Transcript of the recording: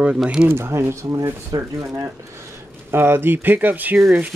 With my hand behind it, so I'm gonna have to start doing that. The pickups here, if